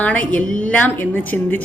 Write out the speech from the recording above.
എല്ലാം എന്ന് ചിന്തിച്ച്.